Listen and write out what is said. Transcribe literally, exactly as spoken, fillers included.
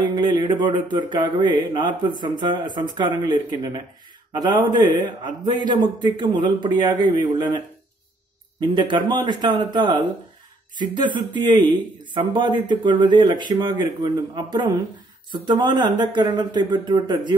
காரியங்களில் ஈடுபடுவதற்காகவே நாற்பது சம்ஸ்காரங்கள் இருக்கின்றன. அதாவது அத்வைத முக்திக்கு முதல் படியாக இவை உள்ளன. இந்த கர்மானுஷ்டானத்தால் சித்த சுத்தியை சம்பாதித்துக் கொள்வதே லட்சியமாக இருக்க வேண்டும். அப்புறம் சுத்தமான அந்தக்கரணத்தை பெற்றுவிட்ட ஜீவ.